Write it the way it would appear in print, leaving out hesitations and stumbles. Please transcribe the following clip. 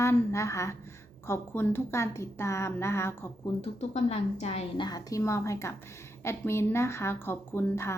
านนะคะ ขอบคุณทุกการติดตามนะคะ ขอบคุณทุกๆกำลังใจนะคะ ที่มอบให้กับแอดมินนะคะ ขอบคุณทาง